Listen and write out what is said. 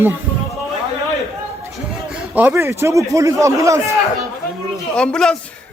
Abi çabuk polis, ambulans. Ambulans.